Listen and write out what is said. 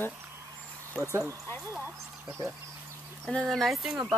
What's up? I relaxed. Okay. And then the nice thing about